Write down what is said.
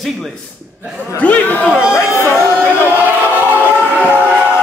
G-list. You even threw the race up.